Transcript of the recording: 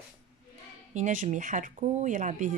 ينجم يحركو يلعب به.